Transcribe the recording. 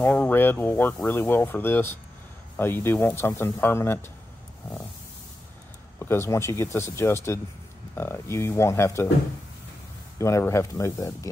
Or red will work really well for this. You do want something permanent because once you get this adjusted, you won't ever have to move that again.